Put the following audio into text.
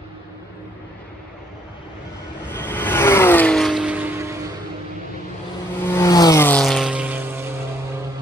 (no speech)